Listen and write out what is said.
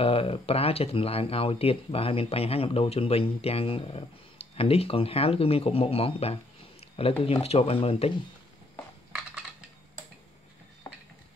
ប្រើចេះតម្លើងឲ្យទៀតបាទហើយមានបញ្ហាខ្ញុំដូរជូនវិញទាំងអានេះកង្ហាលគឺមានគ្រប់មុខហ្មងបាទឥឡូវគឺខ្ញុំភ្ជាប់ឲ្យមើលបន្តិច។